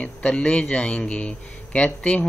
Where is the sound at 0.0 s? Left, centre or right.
Left.